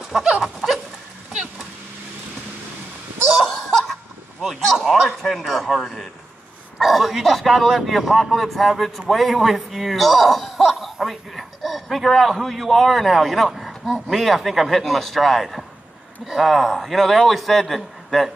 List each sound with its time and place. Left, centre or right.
3.4 s laughter: centre
4.4 s speech: centre
13.8 s speech: centre
14.1 s speech: centre